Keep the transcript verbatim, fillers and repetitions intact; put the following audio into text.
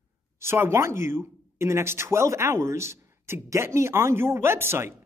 So I want you in the next twelve hours to get me on your website.